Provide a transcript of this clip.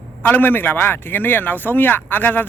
အားလုံးပဲမင်္ဂလာပါ။ဒီကနေ့ကနောက်ဆုံးရအားကစား